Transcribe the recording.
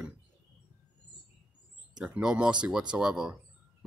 Like no mercy whatsoever.